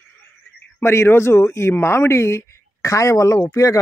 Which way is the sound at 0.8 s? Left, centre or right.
Left.